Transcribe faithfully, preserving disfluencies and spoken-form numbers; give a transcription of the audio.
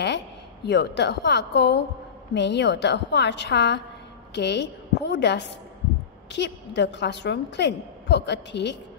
有的画勾，没有的画叉。Okay, who does keep the classroom clean? Put a tick.